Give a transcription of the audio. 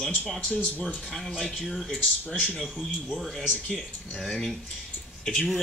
Lunchboxes were kind of like your expression of who you were as a kid. Yeah, I mean, if you were